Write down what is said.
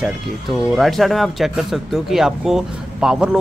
Side की। तो right side में आप चेक कर सकते हो कि आपको पावर।